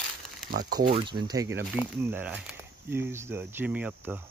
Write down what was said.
My cord's been taking a beating that I used to jimmy up the